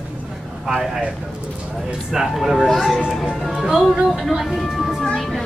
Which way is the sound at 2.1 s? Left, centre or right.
Centre.